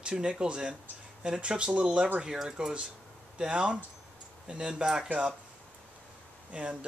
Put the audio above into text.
Two nickels in, and it trips a little lever here. It goes down and then back up, and